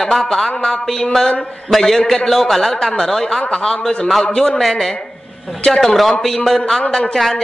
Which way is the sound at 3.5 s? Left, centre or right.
Left.